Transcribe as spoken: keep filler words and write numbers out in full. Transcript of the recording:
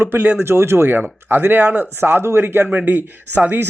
ഉളുപ്പില്ലേ എന്ന് ചോദിച്ചു പോവുകയാണ്. അതിനെയാണ് സാധൂകരിക്കാൻ വേണ്ടി സതീശൻ.